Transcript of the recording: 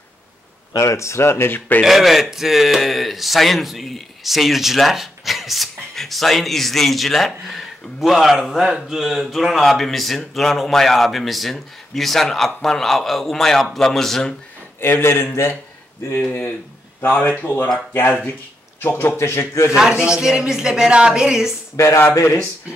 Evet, sıra Necip Bey'de. Evet, sayın seyirciler, sayın izleyiciler, bu arada Duran abimizin, Duran Umay abimizin, Birsen Akman Umay ablamızın evlerinde davetli olarak geldik. Çok çok teşekkür ederiz. Kardeşlerimizle beraberiz. Beraberiz.